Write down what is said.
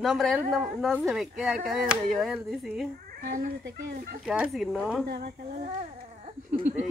No, hombre, él no se me queda acá de Joel, dice. Ah, no se te queda. Casi no. La vaca Lola. De